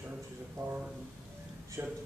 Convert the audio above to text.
Churches apart and shut the